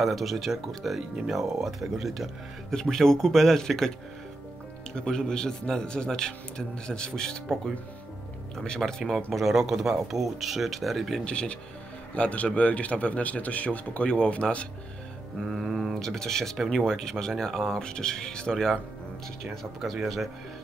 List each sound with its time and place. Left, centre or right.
0.0 s speech: centre
2.7 s speech: centre
5.0 s speech: centre
9.0 s speech: centre
11.2 s a man's voice: left
15.5 s speech: centre
19.8 s speech: centre